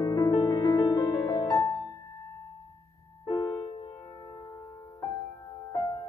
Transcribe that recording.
(no speech)